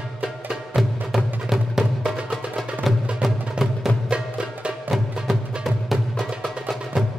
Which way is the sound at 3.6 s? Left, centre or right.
Right.